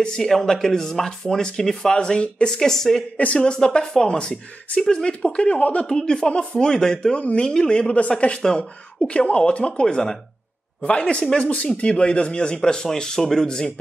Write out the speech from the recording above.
Esse é um daqueles smartphones que me fazem esquecer esse lance da performance, simplesmente porque ele roda tudo de forma fluida, então eu nem me lembro dessa questão, o que é uma ótima coisa, né? Vai nesse mesmo sentido aí das minhas impressões sobre o desempenho.